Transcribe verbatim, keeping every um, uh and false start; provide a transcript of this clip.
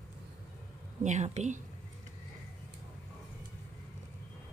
यहाँ पे।